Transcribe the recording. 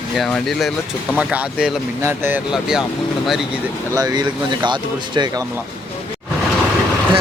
என் வண்டியில் எல்லாம் சுத்தமாக காற்றே இல்லை. மின்னா டயரில் அப்படியே அம்முங்கிற மாதிரி இருக்குது. எல்லா வீலுக்கும் கொஞ்சம் காற்று பிடிச்சிட்டே கிளம்பலாம்.